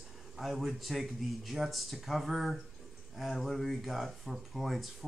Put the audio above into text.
I would take the Jets to cover. And what do we got for points?